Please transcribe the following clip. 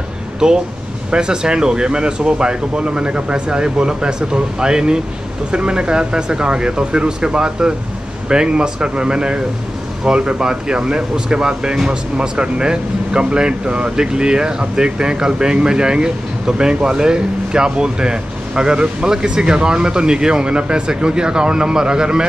तो पैसे सेंड हो गए। मैंने सुबह भाई को बोला, मैंने कहा पैसे आए, बोला पैसे तो आए नहीं। तो फिर मैंने कहा यार पैसे कहाँ गए। तो फिर उसके बाद बैंक मस्कट में मैंने कॉल पे बात की हमने, उसके बाद बैंक मस्कट ने कंप्लेंट लिख ली है। अब देखते हैं कल बैंक में जाएंगे तो बैंक वाले क्या बोलते हैं। अगर मतलब किसी के अकाउंट में तो नहीं गए होंगे ना पैसे, क्योंकि अकाउंट नंबर अगर मैं